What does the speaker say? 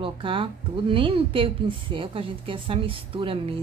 Colocar tudo, nem limpei o pincel, que a gente quer essa mistura mesmo.